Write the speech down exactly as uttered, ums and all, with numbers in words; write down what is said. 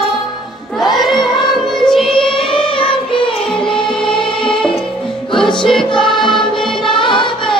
पर हम जिए अकेले, कुछ काम ना।